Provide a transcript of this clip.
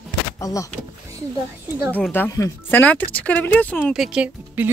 Allah. Şurada, şurada. Burada. Hı. Sen artık çıkarabiliyorsun mu peki?